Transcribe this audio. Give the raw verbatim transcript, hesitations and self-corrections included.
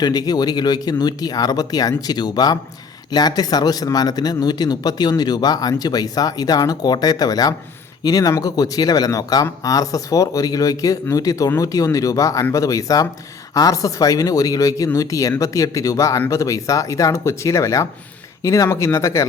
ട്വൻറ്റിക്ക് ഒരു കിലോയ്ക്ക് നൂറ്റി അറുപത്തി അഞ്ച് രൂപ. ലാറ്റക്സ് അറുപത് ശതമാനത്തിന് നൂറ്റി മുപ്പത്തിയൊന്ന് രൂപ അഞ്ച് പൈസ. ഇതാണ് കോട്ടയത്തെ വില. ഇനി നമുക്ക് കൊച്ചിയിലെ വില നോക്കാം. R S S four ഒരു കിലോയ്ക്ക് നൂറ്റി തൊണ്ണൂറ്റിയൊന്ന് രൂപ അൻപത് പൈസ. R S S ഫൈവിന് ഒരു കിലോയ്ക്ക് നൂറ്റി എൺപത്തിയെട്ട് രൂപ അൻപത് പൈസ. ഇതാണ് കൊച്ചിയിലെ വില. ഇനി നമുക്ക് ഇന്നത്തെ കേരള.